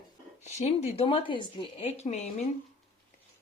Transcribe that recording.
Şimdi domatesli ekmeğimin